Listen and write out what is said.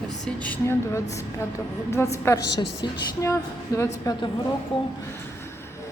Січня 25, 21 січня 25 року.